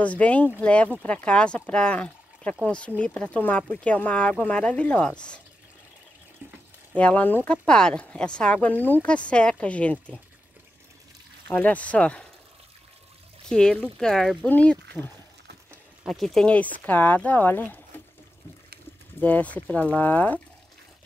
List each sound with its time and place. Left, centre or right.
0.0 s speech: left
7.0 s speech: left
7.4 s speech: centre
8.7 s speech: left
9.0 s speech: centre
11.5 s speech: left
13.5 s speech: centre
14.5 s speech: left
16.1 s speech: centre
16.4 s speech: left
19.1 s speech: left